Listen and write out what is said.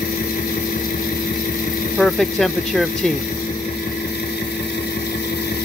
Perfect temperature of tea.